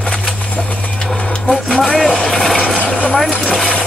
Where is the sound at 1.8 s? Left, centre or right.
Centre.